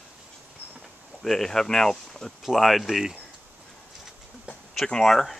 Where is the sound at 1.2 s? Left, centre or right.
Centre.